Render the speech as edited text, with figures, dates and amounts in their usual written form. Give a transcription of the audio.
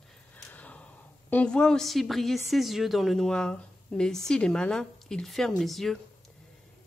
On voit aussi briller ses yeux dans le noir, mais s'il est malin, il ferme les yeux.